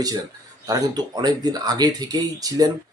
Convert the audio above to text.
ছিলেন, তারা কিন্তু অনেকদিন আগে থেকেই ছিলেন।